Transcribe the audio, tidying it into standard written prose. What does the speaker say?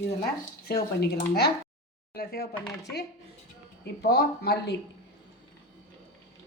இதில் சேவ் பண்ணிக்கலாங்க. இதில் சேவ் பண்ணியாச்சு. இப்போது மல்லி.